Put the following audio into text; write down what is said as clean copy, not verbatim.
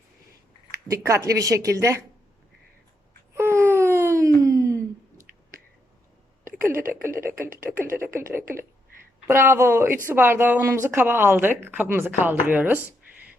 Dikkatli bir şekilde. Döküldü, döküldü, döküldü, döküldü, döküldü, döküldü. Bravo. 3 su bardağı unumuzu kaba aldık. Kabımızı kaldırıyoruz.